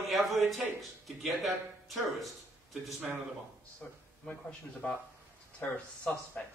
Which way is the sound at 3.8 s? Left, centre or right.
Left.